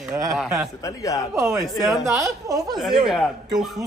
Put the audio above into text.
Ah, você tá ligado. Tá bom, se andar, vamos fazer, ligado. Porque o Fusca